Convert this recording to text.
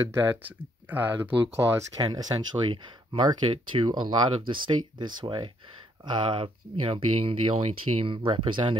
That the BlueClaws can essentially market to a lot of the state this way, being the only team represented.